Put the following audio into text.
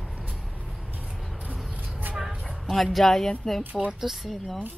Mga giant na yung pothos eh, no?